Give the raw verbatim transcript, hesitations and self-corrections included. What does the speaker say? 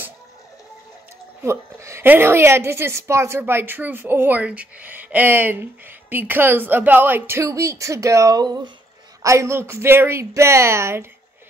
And oh yeah, this is sponsored by Truth Orange. And because about like two weeks ago, I look very bad.